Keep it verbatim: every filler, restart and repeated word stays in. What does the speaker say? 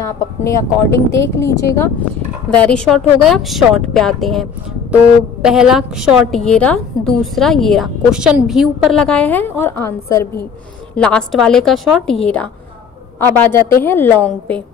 आप अपने अकॉर्डिंग देख लीजिएगा। वेरी शॉर्ट हो गया, अब शॉर्ट पे आते हैं। तो पहला शॉर्ट ये रहा, दूसरा ये रहा, क्वेश्चन भी ऊपर लगाया है और आंसर भी। लास्ट वाले का शॉर्ट ये रहा। अब आ जाते हैं लॉन्ग पे।